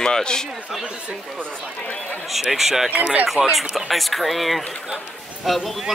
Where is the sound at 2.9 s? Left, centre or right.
Right.